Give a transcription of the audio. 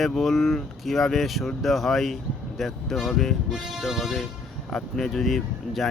ভুল কীভাবে শুদ্ধ হয় দেখতে হবে, বুঝতে হবে। আপনি যদি জানেন।